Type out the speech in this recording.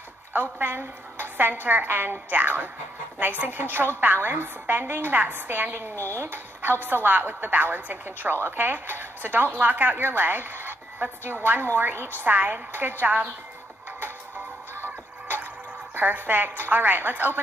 Open, center, and down. Nice and controlled balance. Bending that standing knee helps a lot with the balance and control, okay? So don't lock out your leg. Let's do one more each side. Good job. Perfect. All right, let's open.